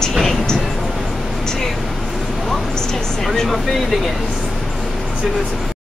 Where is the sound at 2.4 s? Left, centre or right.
Centre.